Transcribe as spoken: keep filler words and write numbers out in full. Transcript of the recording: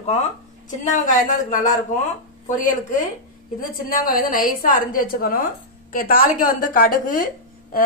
இருக்கும். சின்ன வெங்காயம் தான் அதுக்கு நல்லா இருக்கும் பொரியலுக்கு. இது வந்து சின்ன வெங்காயம் வந்து நைஸாக அரிஞ்சு வச்சுக்கணும். தாளிக்க வந்து கடுகு.